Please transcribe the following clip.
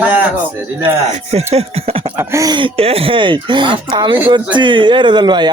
এই আমি করছি, এ রেজাল ভাই।